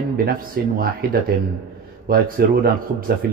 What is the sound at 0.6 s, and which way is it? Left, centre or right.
A man's voice, right.